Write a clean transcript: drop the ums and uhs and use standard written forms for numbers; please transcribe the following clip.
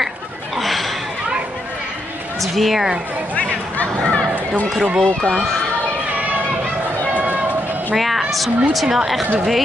Oh, het weer. Donkere wolken. Maar ja, ze moeten wel echt bewegen.